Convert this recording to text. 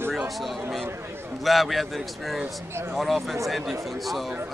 Real. So, I mean, I'm glad we had that experience on offense and defense. So.